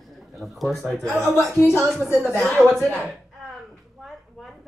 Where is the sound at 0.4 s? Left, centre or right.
Centre.